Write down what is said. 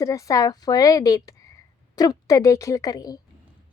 रसाळ फळे देत तृप्त देखील करेल.